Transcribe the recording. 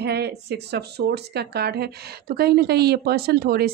है, six of swords का card है, तो कहीं ना कहीं ये पर्सन थोड़े।